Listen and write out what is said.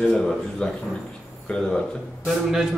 Şeyler var, cüzdan, kimlik, kredi kartı. Benim Necmi.